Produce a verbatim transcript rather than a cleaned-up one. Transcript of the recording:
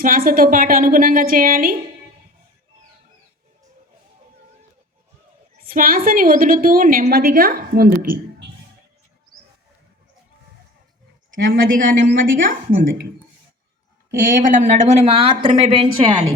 శ్వాసతో పాటు అనుగుణంగా చేయాలి. శ్వాసని వదులుతూ నెమ్మదిగా ముందుకి, నెమ్మదిగా నెమ్మదిగా ముందుకి. కేవలం నడుముని మాత్రమే బెండ్ చేయాలి.